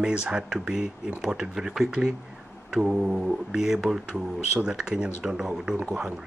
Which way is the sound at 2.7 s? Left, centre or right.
Centre.